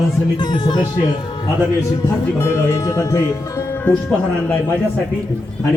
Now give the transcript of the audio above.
समितीचे सदस्य आदरणीय सिद्धार्थजी भालेराव यांच्यातर्फे पुष्पहार आणलाय माझ्यासाठी आणि.